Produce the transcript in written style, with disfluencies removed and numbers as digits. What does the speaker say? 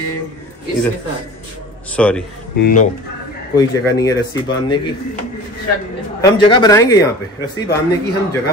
इधर sorry no, कोई जगह नहीं है रस्सी बांधने की। हम जगह बनाएंगे यहाँ पे रस्सी बांधने की, हम जगह।